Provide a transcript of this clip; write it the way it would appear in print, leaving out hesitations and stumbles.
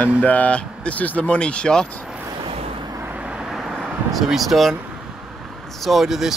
And this is the money shot. So he's done the side of this